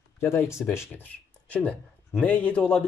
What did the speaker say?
Ya da eksi 5 gelir. Şimdi n 7 olabilir.